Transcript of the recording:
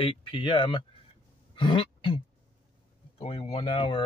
8 p.m. Only 1 hour.